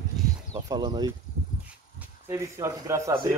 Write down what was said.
Tá falando aí. Teve sim aqui, graças a Deus.